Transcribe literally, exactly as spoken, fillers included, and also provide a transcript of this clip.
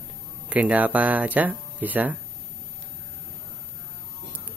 Gerinda apa aja bisa.